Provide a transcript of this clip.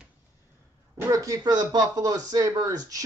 Rookie for the Buffalo Sabres,